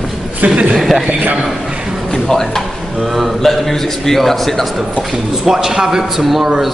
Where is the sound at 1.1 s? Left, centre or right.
Right.